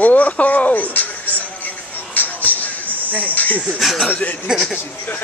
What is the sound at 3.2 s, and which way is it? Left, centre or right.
Cricket, left.